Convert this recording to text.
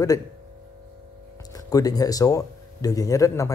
Quy định hệ số điều chỉnh giá đất năm.